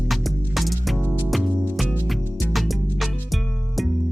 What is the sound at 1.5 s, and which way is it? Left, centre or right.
Music, left.